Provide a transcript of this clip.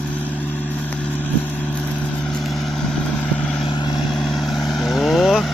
О.